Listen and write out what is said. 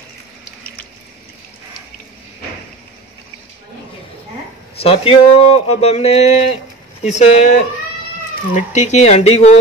साथियों, अब हमने इसे मिट्टी की हांडी को।